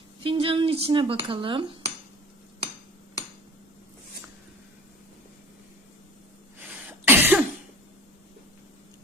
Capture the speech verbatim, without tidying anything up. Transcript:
Fincanın içine bakalım.